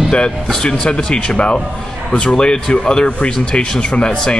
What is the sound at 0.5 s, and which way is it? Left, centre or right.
Speech, centre.